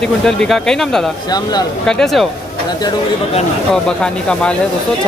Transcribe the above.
Quintal बिका। कई नाम दादा? श्यामलाल। कटे से हो? रातिया डोंगरी बखानी। और बखानी का माल है दोस्तों।